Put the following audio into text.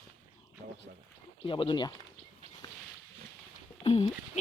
या बाजून या.